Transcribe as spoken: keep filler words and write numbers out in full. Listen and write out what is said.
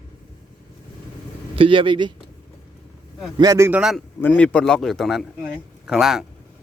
พี่เหยียบอีกดิ แม่ดึงตรงนั้น มันมีปลดล็อกอยู่ตรงนั้น ไหน ข้างล่าง